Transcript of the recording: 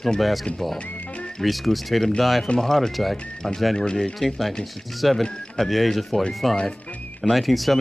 Basketball. Reese Goose Tatum died from a heart attack on January 18, 1967, at the age of 45. In 1970.